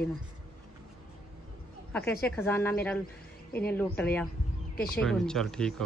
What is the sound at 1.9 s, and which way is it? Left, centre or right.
A woman's voice, centre.